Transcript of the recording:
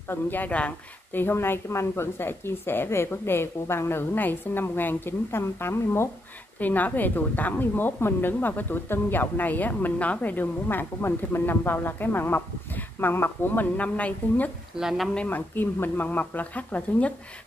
Từng giai đoạn. Thì hôm nay Kim Anh vẫn sẽ chia sẻ về vấn đề của bạn nữ này sinh năm 1981. Thì nói về tuổi 81, mình đứng vào cái tuổi Tân Dậu này á, mình nói về đường mũi mạng của mình thì mình nằm vào là cái mạng mộc. Mạng mộc của mình năm nay thứ nhất là năm nay mạng kim, mình mạng mộc là khắc là thứ nhất.